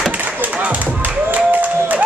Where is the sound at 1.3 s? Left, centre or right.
Right.